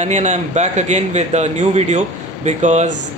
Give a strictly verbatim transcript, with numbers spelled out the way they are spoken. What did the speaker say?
And I'm back again with a new video because